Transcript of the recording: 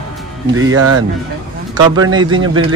Hindi yan. Cabernet din yung binili.